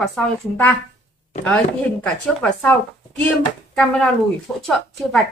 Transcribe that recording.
Và sau cho chúng ta. Đấy, ghi hình cả trước và sau, kiêm camera lùi hỗ trợ chia vạch.